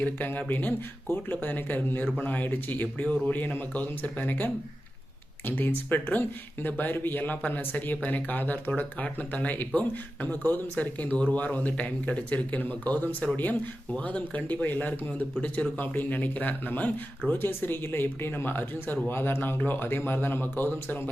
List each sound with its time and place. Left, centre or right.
0.0 s a man's voice: left